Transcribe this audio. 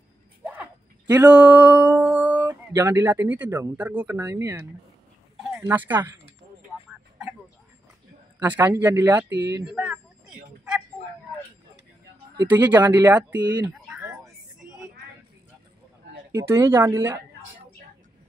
Cilup, jangan diliatin itu dong, ntar gue kena inian. Naskah. Naskahnya jangan diliatin. Itunya jangan diliatin. Itunya jangan dilihat.